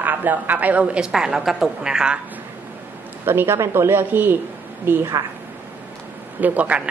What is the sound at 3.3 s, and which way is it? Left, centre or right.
Speech, right.